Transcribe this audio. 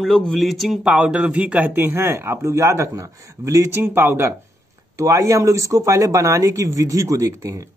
लोग bleaching powder भी कहते हैं, आप लोग याद रखना, ब्लीचिंग पाउडर। तो आइए हम लोग इसको पहले बनाने की विधि को देखते हैं।